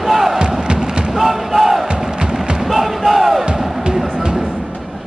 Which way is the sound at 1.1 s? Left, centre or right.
Centre.